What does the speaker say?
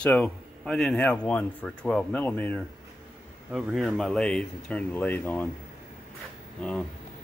So I didn't have one for 12 millimeter. Over here in my lathe, I turned the lathe on.